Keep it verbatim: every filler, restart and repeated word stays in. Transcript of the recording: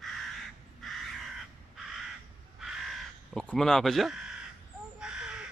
O kumu ne yapacaksın?